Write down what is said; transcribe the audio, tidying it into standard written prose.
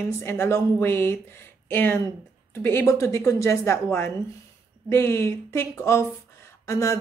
And a long wait, and to be able to decongest that one, they think of another.